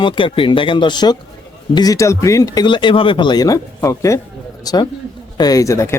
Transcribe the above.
চমৎকার প্রিন্ট দেখেন দর্শক, ডিজিটাল প্রিন্ট, এগুলো এভাবে ফেলাই না। ওকে, আচ্ছা, এই যে দেখেন।